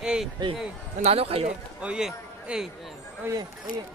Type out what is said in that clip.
Hey, nanalo kayo? Oh yeah. Hey. Oh yeah. Oh yeah.